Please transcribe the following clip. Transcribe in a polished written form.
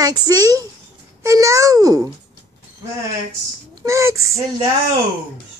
Maxie? Hello. Max. Max. Hello.